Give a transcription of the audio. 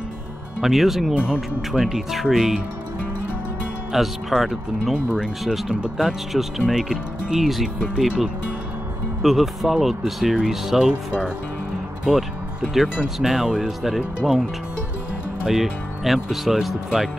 I'm using 123 as part of the numbering system, but that's just to make it easy for people who have followed the series so far. But the difference now is that it won't, I emphasize the fact